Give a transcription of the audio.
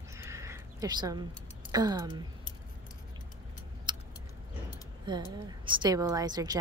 There's some the stabilizer gel.